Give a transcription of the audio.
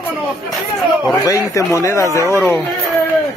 Por 20 monedas de oro.